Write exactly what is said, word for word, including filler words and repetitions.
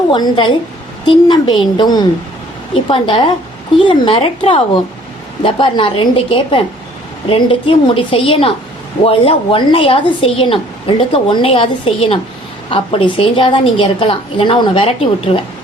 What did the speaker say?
ஒன்றல் தின்ன வேண்டும். இப்போ அந்த குயிலை மிரட்டுறாவும். இந்த பார், நான் ரெண்டு கேட்பேன், ரெண்டுத்தையும் முடி செய்யணும், இல்லை ஒன்னையாவது செய்யணும், ரெண்டுத்துல ஒன்னையாவது செய்யணும். அப்படி செஞ்சாதான் நீங்கள் இருக்கலாம், இல்லைன்னா உன்னை விரட்டி விட்டுருவேன்.